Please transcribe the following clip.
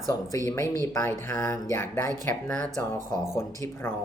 ส่งฟรีไม่มีปลายทาง อยากได้แคปหน้าจอขอคนที่พร้อม